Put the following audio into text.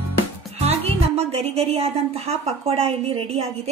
ಹಾಗೆ ನಮ್ಮ ಗರಿ ಗರಿಯಾದಂತಹ ಪಕೋಡ ಇಲ್ಲಿ ರೆಡಿ ಆಗಿದೆ.